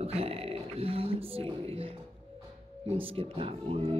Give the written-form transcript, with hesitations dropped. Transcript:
Okay, let's see. I'm gonna skip that one.